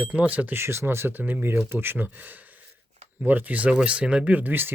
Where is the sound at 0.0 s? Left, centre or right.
Right.